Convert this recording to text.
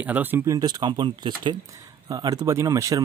அதாவது simple interest, compound interest. அடுத்து பார்த்தீங்கன்னா மெஷர்மெண்ட்.